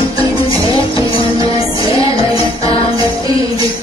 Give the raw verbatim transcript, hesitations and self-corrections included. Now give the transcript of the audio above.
இது வேட்டி ஒண்ணு சேலையத்தான் கட்டி.